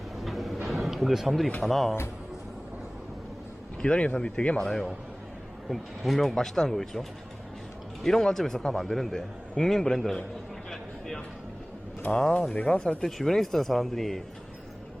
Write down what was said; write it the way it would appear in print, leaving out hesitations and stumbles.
근데 사람들이 많아. 기다리는 사람들이 되게 많아요. 그럼 분명 맛있다는 거겠죠? 이런 관점에서 가면 안 되는데. 국민 브랜드는. 아, 내가 살 때 주변에 있었던 사람들이.